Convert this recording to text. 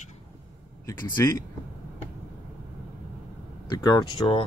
You can see the garage door